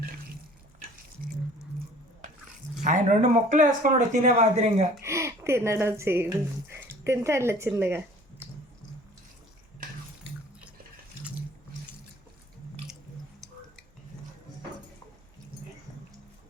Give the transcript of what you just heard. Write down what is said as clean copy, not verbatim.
ఆయన రెండు ముక్కలు వేసుకున్నాడు తినే మాదిరిగా. తినడం చేయడు, తింటాడులే చిన్నగా.